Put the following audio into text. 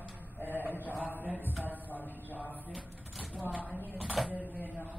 الجعافرة الأستاذ صالح الجعافرة، وأمين السر.